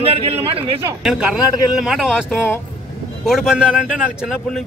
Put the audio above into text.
వెళ్ళిన మాట నిజం, నేను కర్ణాటక వెళ్ళిన మాట వాస్తవం. కోడి పందాలంటే నాకు చిన్నప్పటి నుంచి.